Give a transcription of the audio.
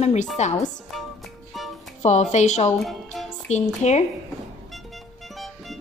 Results for facial skincare.